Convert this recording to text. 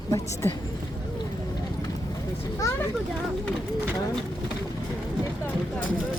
Бачите.